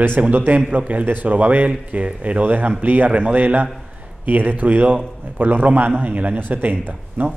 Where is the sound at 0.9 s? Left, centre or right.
Right.